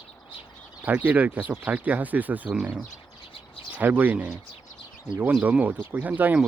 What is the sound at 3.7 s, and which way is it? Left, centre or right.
Speech, right.